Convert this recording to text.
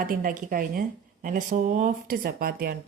ഉണ്ടാക്കി കഴിഞ്ഞ് നല്ല സോഫ്റ്റ് ചപ്പാത്തിയാണ്.